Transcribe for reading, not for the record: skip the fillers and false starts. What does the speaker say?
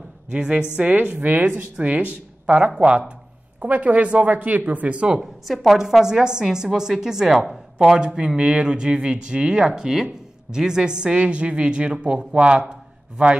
16 vezes 3 para 4. Como é que eu resolvo aqui, professor? Você pode fazer assim, se você quiser. Ó. Pode primeiro dividir aqui. 16 dividido por 4 vai